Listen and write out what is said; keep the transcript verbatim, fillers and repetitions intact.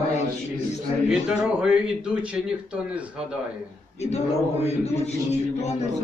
І дорогою ідучи ніхто не згадає. І дорогою йдучи ніхто не.